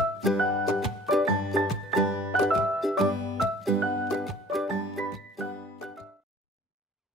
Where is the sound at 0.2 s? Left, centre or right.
Centre.